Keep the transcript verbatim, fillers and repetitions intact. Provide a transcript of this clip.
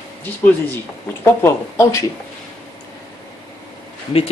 Disposez-y vos trois poivrons entiers. Mettez